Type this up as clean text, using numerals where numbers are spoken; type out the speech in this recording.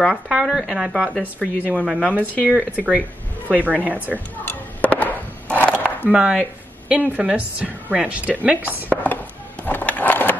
Broth powder, and I bought this for using when my mom is here. It's a great flavor enhancer. My infamous ranch dip mix.